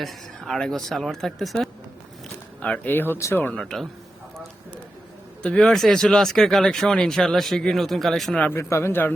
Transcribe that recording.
2.5 গজ সালোয়ার থাকতেছে। আর এই হচ্ছে ওড়নাটা। তো ভিউয়ার্স, এই ছিল আজকের কালেকশন। ইনশাআল্লাহ শীঘ্রই নতুন কালেকশনের আপডেট পাবেন। যারা